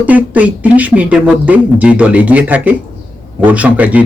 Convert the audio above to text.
অতিরিক্ত এই 30 মিনিটের মধ্যে যে দল এগিয়ে থাকে, গোল সংখ্যায় যে